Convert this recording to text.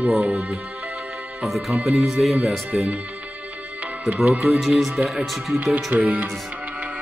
World of the companies they invest in, the brokerages that execute their trades,